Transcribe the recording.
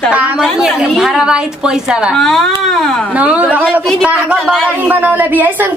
हमनी के भरवाइत पैसा बा। हां। न। पागल बगाइन बनौले भी ऐसन।